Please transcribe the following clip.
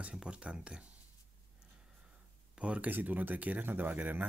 Importante. Porque si tú no te quieres, no te va a querer nadie.